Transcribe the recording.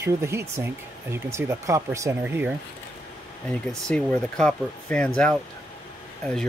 Through the heatsink, as you can see the copper center here, and you can see where the copper fans out as